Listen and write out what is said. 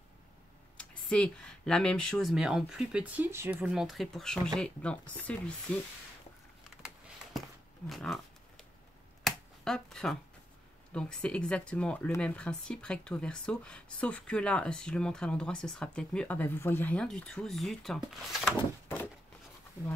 C'est la même chose, mais en plus petit. Je vais vous le montrer pour changer dans celui-ci. Voilà. Hop. Donc, c'est exactement le même principe, recto verso. Sauf que là, si je le montre à l'endroit, ce sera peut-être mieux. Ah ben, vous voyez rien du tout, zut.